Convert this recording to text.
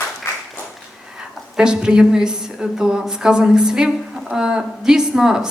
Теж приєднуюсь до сказаних слів. Дійсно,